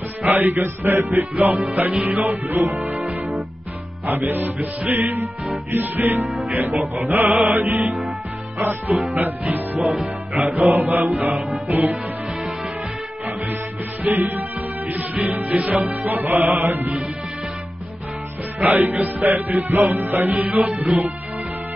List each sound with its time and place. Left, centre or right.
0.2 s music: right
9.8 s music: centre
10.3 s music: right
14.0 s music: right
18.7 s music: right